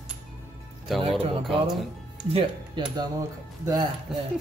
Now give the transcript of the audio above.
Downloadable content. Yeah, download that. Yeah.